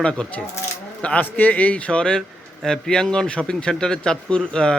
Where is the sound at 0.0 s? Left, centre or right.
Centre.